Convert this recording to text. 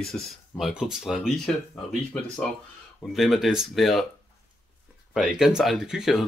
Dieses mal kurz dran rieche, da riecht man das auch. Und wenn man das, wer bei ganz alten Küche